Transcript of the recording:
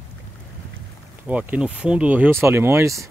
Tô aqui no fundo do Rio Solimões.